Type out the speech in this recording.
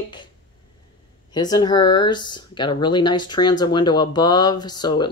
His and hers. Got a really nice transom window above, so it